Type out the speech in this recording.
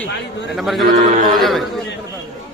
এই নাম্বারে যোগাযোগ করলে পাওয়া যাবে।